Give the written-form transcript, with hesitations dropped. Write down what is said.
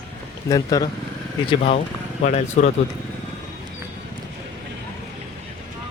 नंतर हिचे भाव वाढायला सुरुवात होते.